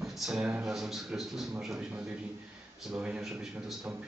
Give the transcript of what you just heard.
Chce razem z Chrystusem, ażebyśmy byli zbawieni, żebyśmy dostąpili.